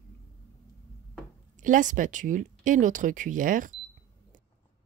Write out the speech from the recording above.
La spatule et notre cuillère.